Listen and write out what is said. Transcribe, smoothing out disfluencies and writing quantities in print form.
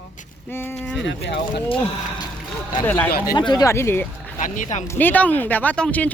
แม่ เดี๋ยวไปเอาอัน มันสุดยอดอีหลี อันนี้ทำ นี่ต้องแบบว่าต้องชื่น